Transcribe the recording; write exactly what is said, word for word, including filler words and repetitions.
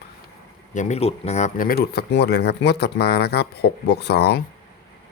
ยังไม่หลุดนะครับ ยังไม่หลุดสักงวดเลยนะครับ งวดถัดมานะครับหกบวกสอง